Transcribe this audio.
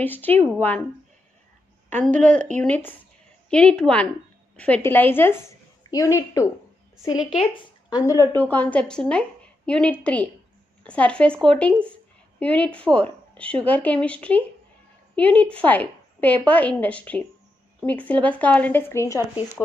Chemistry 1. అందులో units: unit 1 fertilizers, unit 2 silicates, అందులో 2 concepts ఉన్నాయి. Unit 3 surface coatings, unit 4 sugar chemistry, unit 5 paper industry. మీకు syllabus కావాలంటే screen shot తీసుకోండి.